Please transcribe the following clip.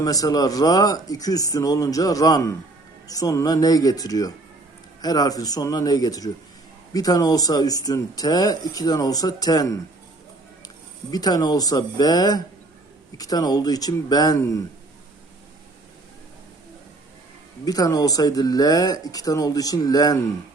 Mesela ra iki üstün olunca ran. Sonuna ne getiriyor? Her harfin sonuna ne getiriyor? Bir tane olsa üstün T, iki tane olsa ten. Bir tane olsa B, iki tane olduğu için ben. Bir tane olsaydı L, iki tane olduğu için len.